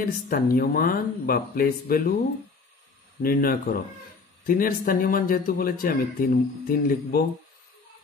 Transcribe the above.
স্থানীয় মান বা প্লেস ভ্যালু নির্ণয় করো। তিনের স্থানীয় মান যেহেতু বলেছি, আমি 3 লিখব।